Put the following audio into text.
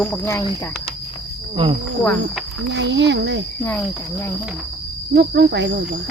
บักใหญ่จ้ะ อืม กว้าง ใหญ่แห้งเลย ใหญ่จ้ะใหญ่แห้ง ยกลงไปเลยบ่